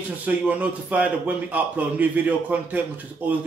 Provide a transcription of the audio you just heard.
So you are notified of when we upload new video content, which is always.